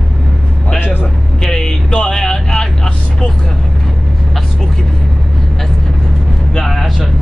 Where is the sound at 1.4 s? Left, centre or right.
Centre.